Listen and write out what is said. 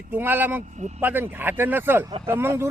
तुम्हाला मग उत्पादन घ्यायचं नसल तर मग.